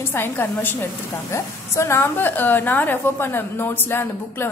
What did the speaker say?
Sign conversion எடுத்திருக்காங்க. So நான் refer பண்ண நோட்ஸில் அந்த புக்கில்.